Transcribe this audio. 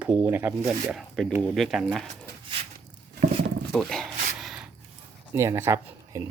พูนะครับเพื่อนๆเดี๋ยวไปดูด้วยกันนะ โอ้ย เนี่ยนะครับเห็น